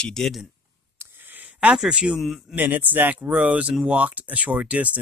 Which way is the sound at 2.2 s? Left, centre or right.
Centre.